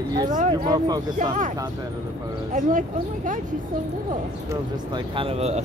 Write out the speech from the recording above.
You're more focused on the content of the photos. I'm like, oh my God, she's so little. Still just like kind of a